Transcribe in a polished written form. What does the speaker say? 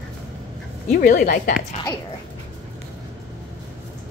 You really like that tire.